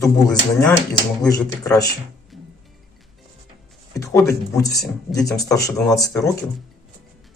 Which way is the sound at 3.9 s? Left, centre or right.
Centre.